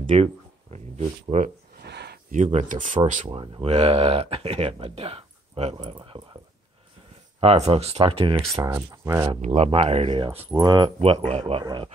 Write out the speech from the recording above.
Duke, what? You got the first one. Well, yeah, my dog. What? All right, folks. Talk to you next time. Well, love my Airedales. What?